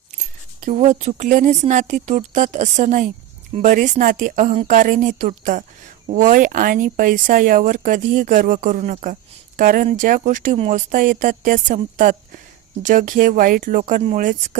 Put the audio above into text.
किंवा चुकल्यानेच नाती तुटतात असं नाही. बरीच नाती अहंकाराने तुटतात. वय आणि पैसा यावर कधीही गर्व करू नका, कारण ज्या गोष्टी मोजता येतात त्या संपतात. जग हे वाईट लोकांमुळेच.